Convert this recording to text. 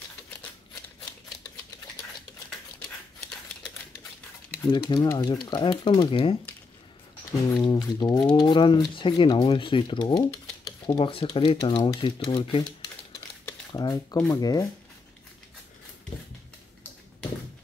이렇게 하면 아주 깔끔하게 그 노란 색이 나올 수 있도록, 호박 색깔이 다 나올 수 있도록 이렇게 깔끔하게.